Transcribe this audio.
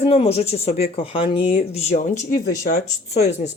No możecie sobie, kochani, wziąć i wysiać, co jest.